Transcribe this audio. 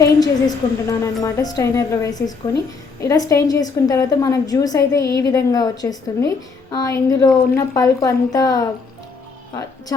Strain చేసేసుకుంటున్నాను అనమాట. స్ట్రైనర్లో వేసేసుకొని ఇలా స్టెయిన్ చేసుకున్న తర్వాత మన జ్యూస్ అయితే ఈ విధంగా వచ్చేస్తుంది. ఇందులో ఉన్న పల్ప్ అంతా.